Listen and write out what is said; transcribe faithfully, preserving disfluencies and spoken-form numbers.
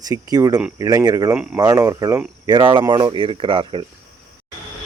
சிக்கிவிடும் இளைஞர்களும் மாணவர்களும் ஏராளமானோர் இருக்கிறார்கள்.